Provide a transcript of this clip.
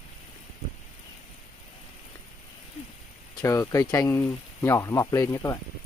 Chờ cây chanh nhỏ nó mọc lên nhé các bạn.